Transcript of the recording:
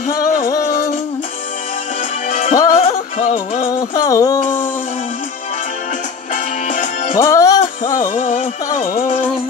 Oh, oh, oh, oh, oh, oh, oh.